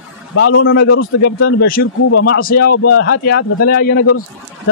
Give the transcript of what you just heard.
ባልሆነ ነገር ውስጥ ገብተን በሽርኩ፣ በማዕስያው፣ በኃጢአት፣ በተለያየ ነገር ውስጥ።